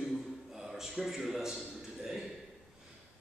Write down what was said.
Our scripture lesson for today.